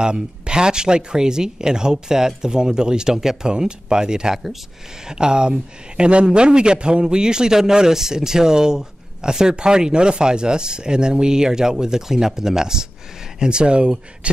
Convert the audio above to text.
Patch like crazy and hope that the vulnerabilities don't get pwned by the attackers. And then when we get pwned, we usually don't notice until a third party notifies us, and then we are dealt with the cleanup and the mess. And so